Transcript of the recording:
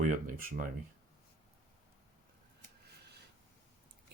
Jednej przynajmniej.